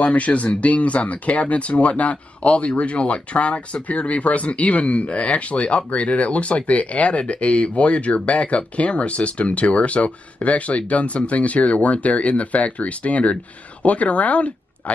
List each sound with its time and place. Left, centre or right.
0.0 s speech: left